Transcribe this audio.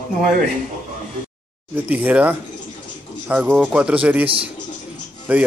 9. De tijera hago 4 series de